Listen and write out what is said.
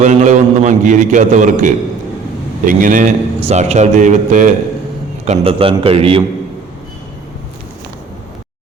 ഒന്നും അംഗീകരിക്കാത്തവർക്ക് എങ്ങനെ സാക്ഷാൽ ദൈവത്തെ കണ്ടെത്താൻ കഴിയും?